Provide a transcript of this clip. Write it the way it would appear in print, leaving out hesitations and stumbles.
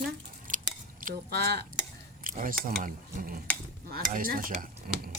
Suka. Ayos naman. Ayos Maasim na. na siya.